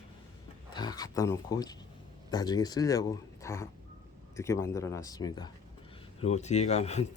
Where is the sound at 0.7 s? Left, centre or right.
Centre.